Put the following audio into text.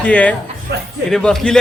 आहे, इकडे बसलेली.